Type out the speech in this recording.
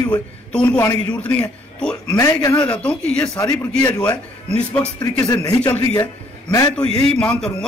हुए तो उनको आने की जरूरत नहीं है। तो मैं ये कहना चाहता हूँ कि ये सारी प्रक्रिया जो है निष्पक्ष तरीके से नहीं चल रही है। मैं तो यही मांग करूंगा।